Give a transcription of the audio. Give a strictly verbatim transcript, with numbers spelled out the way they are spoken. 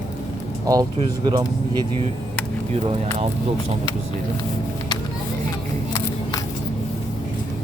altı yüz gram yedi euro, yani altı doksan dokuz diyelim.